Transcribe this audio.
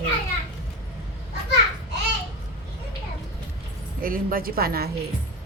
हे लिंबाची पानं आहे.